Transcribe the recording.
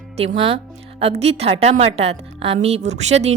तेव्हा अगदी थाटामाटात आम्ही वृक्षदिंडी.